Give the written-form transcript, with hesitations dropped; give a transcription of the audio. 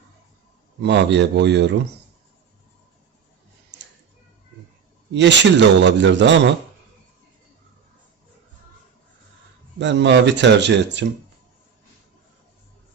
Maviye boyuyorum. Yeşil de olabilirdi ama ben mavi tercih ettim.